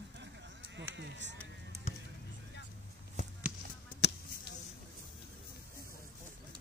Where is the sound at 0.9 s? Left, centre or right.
Right.